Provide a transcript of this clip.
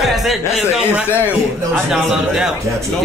That's an insane one. I downloaded that one.